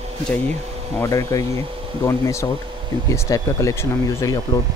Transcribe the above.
जाइए ऑर्डर करिए, don't miss out, क्योंकि इस टाइप का कलेक्शन हम यूजुअली अपलोड।